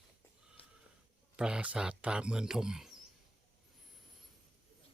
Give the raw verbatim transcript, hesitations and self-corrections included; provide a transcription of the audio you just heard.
ปราสาทตาเมือนธม